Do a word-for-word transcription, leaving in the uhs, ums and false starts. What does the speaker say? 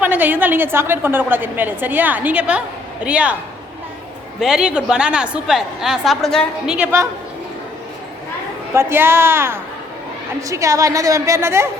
பண்ணுங்க. இருந்தாலும் நீங்கள் சாக்லேட் கொண்டு வரக்கூடாது இனிமேல், சரியா? நீங்கப்பா Riya? Very good, banana super. ஆ, சாப்பிடுங்க. நீங்கப்பா? பாத்தியா, அன்ஷிகாவா? என்னது உன் பேர் என்னது?